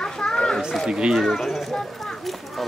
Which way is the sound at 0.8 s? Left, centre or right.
Centre.